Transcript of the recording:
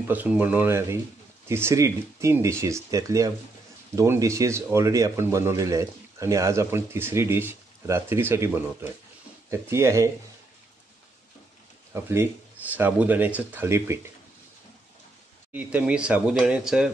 पासून बनवणारी तिसरी तीन डिशेस, त्यातल्या दोन डिशेस ऑलरेडी आपण बनवलेल्या आहेत आणि आज आपण तिसरी डिश रात्रीसाठी बनवतो आहे. तर ती आहे आपली साबुदाण्याचं थालीपीठ. इथं मी साबुदाण्याचं.